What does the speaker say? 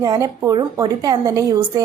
ഞാൻ എപ്പോഴും ഒരു പാൻ തന്നെ യൂസ്.